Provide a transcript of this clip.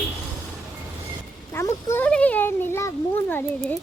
நமக்கு ஏன் நிலா மூணு வருது?